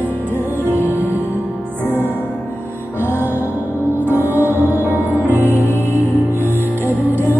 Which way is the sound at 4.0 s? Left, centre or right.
Right.